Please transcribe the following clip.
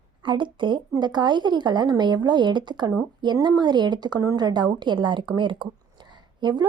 அடுத்து இந்த காய்கறிகளை நம்ம எவ்வளோ எடுத்துக்கணும், எந்த மாதிரி எடுத்துக்கணுன்ற டவுட் எல்லாருக்குமே இருக்கும். எவ்வளோ